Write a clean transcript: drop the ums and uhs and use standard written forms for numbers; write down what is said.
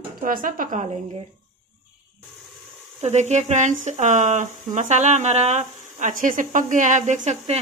थोड़ा सा पका लेंगे। तो देखिए फ्रेंड्स, मसाला हमारा अच्छे से पक गया है, आप देख सकते